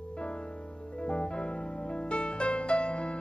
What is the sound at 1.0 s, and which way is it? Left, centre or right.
Music, left.